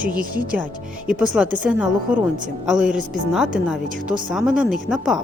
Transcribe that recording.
Що їх їдять, і послати сигнал охоронцям, але й розпізнати навіть, хто саме на них напав.